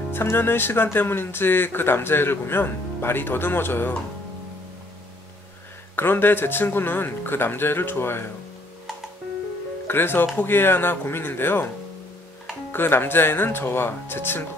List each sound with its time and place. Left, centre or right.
0.1 s speech: left
5.9 s speech: left
9.8 s speech: left
12.7 s speech: left